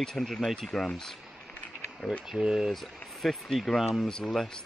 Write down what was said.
880 grams, which is 50 grams less